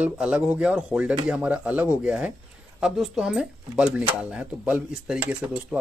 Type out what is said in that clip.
Bulb अलग हो गया और होल्डर ये हमारा अलग हो गया है। अब दोस्तों हमें बल्ब निकालना है, तो बल्ब इस तरीके से दोस्तों।